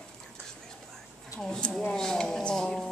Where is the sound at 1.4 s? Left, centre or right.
Centre.